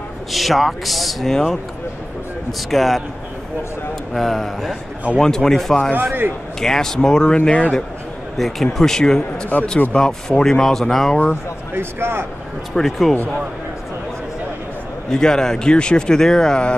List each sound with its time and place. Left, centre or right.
0.3 s speech: centre
2.7 s speech: centre
4.1 s a man's voice: centre
5.9 s speech: right
6.6 s a man's voice: centre
8.4 s a man's voice: centre
9.5 s a man's voice: left; by 11.1 s centre
11.7 s speech: right
12.7 s speech: centre
15.0 s a man's voice: centre